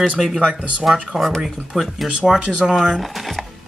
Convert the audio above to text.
Here's maybe like the swatch card where you can put your swatches on.